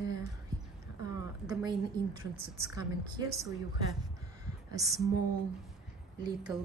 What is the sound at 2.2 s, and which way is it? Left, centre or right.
A woman's voice, centre.